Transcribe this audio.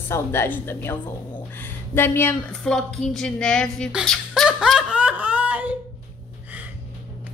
Saudade da minha vovó, da minha floquinho de neve.